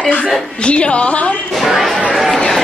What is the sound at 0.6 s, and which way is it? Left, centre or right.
Speech, left.